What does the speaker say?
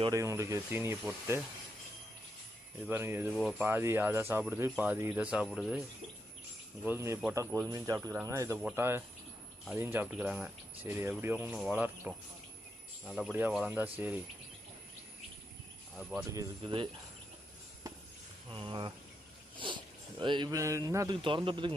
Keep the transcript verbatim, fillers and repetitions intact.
இதோட இவங்களுக்கு தீனியை போட்டு இது பாருங்க, இது பாதி அதை சாப்பிடுது, பாதி இதை சாப்பிடுது. கோதுமையை போட்டால் கோதுமையும் சாப்பிட்டுக்கிறாங்க, இதை போட்டால் அதையும் சாப்பிட்டுக்கிறாங்க. சரி, எப்படியோ ஒன்று வளரட்டும், நல்லபடியாக வளர்ந்தா சரி. அது பாட்டுக்கு இருக்குது. இப்போ என்னத்துக்கு திறந்து விட்டதுக்கு.